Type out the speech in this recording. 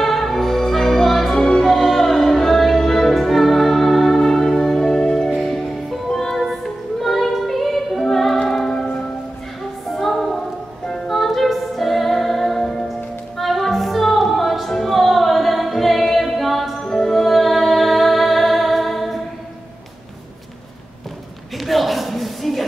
I want it more than I can tell. For once it might be grand to have someone understand. I want so much more than they've got planned. Hey, Bill, have you seen